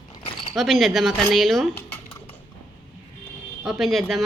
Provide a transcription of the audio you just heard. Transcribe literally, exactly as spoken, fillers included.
Open చేద్దామా కన్నయ్యలు? Open చేద్దామా?